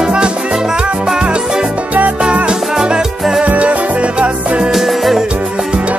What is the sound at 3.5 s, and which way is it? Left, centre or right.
Music, right.